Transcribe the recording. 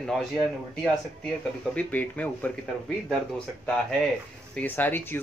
Nausea उल्टी आ सकती है, कभी कभी पेट में ऊपर की तरफ भी दर्द हो सकता है। तो ये सारी चीज़।